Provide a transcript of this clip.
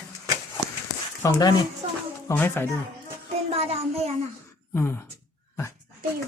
ส่องได้นี่ ส่องให้สายดู เป็นบาดาลพญานาค อืม ไป ไปอยู่